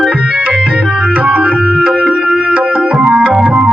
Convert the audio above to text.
(no speech)